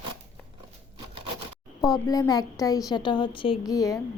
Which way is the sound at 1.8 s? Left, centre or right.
Centre.